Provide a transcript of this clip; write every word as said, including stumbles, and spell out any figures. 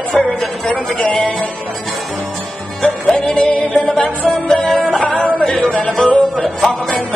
Heard that the fiddle began. Lady name in the back sundown, high on the hill and above the.